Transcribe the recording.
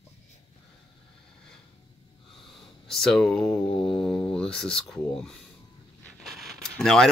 So this is cool. Now, I